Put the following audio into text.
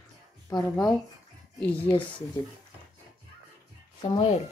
Порвал и ест сидит. Самуэль.